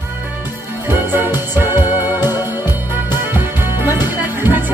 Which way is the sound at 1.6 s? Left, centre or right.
Right.